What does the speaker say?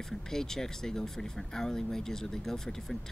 Different paychecks, they go for different hourly wages, or they go for different